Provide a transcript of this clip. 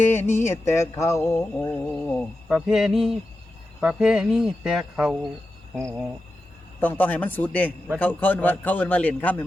ณีแต่เขา ประเพณี ประเพณีแต่เขา ต้องให้มันสุดเด้เขาเอิ้นว่าเล่นคำให้